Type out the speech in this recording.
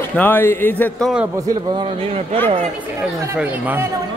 No, hice todo lo posible para no dormirme, pero me fue de más.